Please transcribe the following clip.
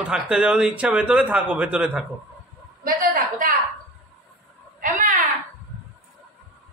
থাকতে যখন ইচ্ছা ভেতরে থাকো, ভেতরে থাকো, ভেতরে থাকো। তা এমা।